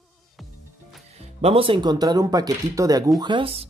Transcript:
Vamos a encontrar un paquetito de agujas.